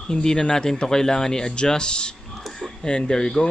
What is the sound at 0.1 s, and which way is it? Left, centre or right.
Speech, centre.